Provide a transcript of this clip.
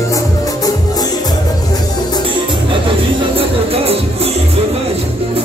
Dommage.